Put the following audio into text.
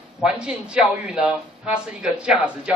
环境教育呢，它是一个价值教。